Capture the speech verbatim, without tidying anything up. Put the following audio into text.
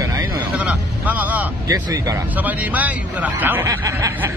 ないのよ。だからママが下水から。サバリー前言うから。ちゃうわ。